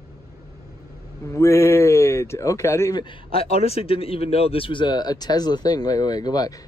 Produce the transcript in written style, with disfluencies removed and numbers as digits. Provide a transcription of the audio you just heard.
Weird. Okay, I honestly didn't even know this was a Tesla thing. Wait, wait, wait, go back.